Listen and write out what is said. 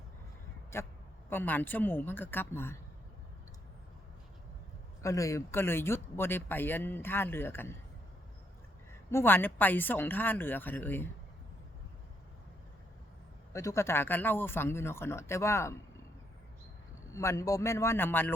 จักประมาณชั่วโมงมันก็กลับมา ก็เลยหยุดบ่ได้ไปอันท่าเรือกัน เมื่อวานเนี่ยไปสองท่าเรือค่ะเธอเอ้ย ตุ๊กตาก็เล่าให้ฟังอยู่เนาะค่ะเนาะแต่ว่า มันบ่แม่นว่าน้ำมัน